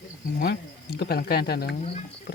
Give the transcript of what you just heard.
Mo, ke pelang kayan ta dong.